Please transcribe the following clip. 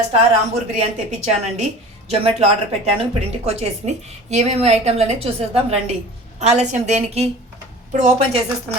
Star Ambur biryani తెప్పించానండి. జొమాటోలో order పెట్టాను. ఇప్పుడు ఇంటికి వచ్చేసింది. ఏమేమి ఐటెంలు అనేది చూసేద్దాం రండి. ఆలస్యం దేనికి, ఇప్పుడు ఓపెన్ చేసేస్తున్నాను.